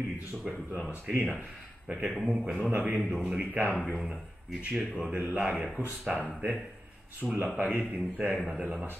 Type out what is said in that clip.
Utilizzo soprattutto della mascherina, perché comunque non avendo un ricambio, un ricircolo dell'aria costante sulla parete interna della mascherina.